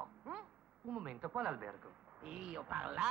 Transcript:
Un momento, quale albergo? Io parlare.